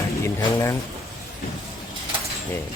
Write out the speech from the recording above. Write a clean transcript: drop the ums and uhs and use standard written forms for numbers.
กินทั้งนั้น นี่